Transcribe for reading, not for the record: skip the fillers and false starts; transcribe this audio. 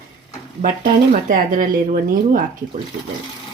ಬಟಾಣಿ ಮತ್ತು ಅದರಲ್ಲಿರುವ ನೀರು ಹಾಕಿಕೊಳ್ತಿದ್ದೇನೆ.